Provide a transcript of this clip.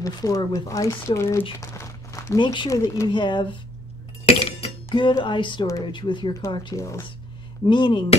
Before with ice storage, make sure that you have good ice storage with your cocktails, meaning